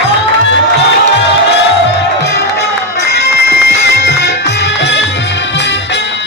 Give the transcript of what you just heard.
(no speech)